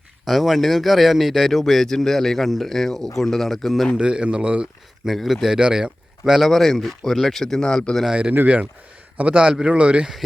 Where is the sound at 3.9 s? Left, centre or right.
Centre.